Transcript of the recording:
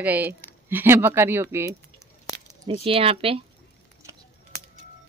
गए बकरियों के। देखिए यहाँ पे।